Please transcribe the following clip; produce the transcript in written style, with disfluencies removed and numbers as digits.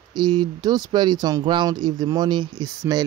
He do spread it on ground if the money is smelly.